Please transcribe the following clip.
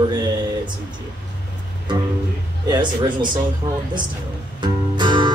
It's in G. Yeah, it's the original song called This Town.